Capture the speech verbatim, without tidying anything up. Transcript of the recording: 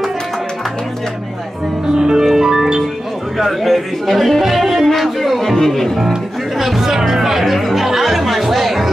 We got it, baby. You can have seventy-five different Out of my way.